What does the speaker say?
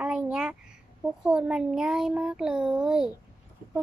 อะไรเงี้ยทุกคนมันง่ายมากเลย